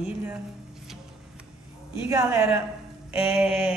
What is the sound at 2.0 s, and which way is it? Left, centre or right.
A woman's voice, centre.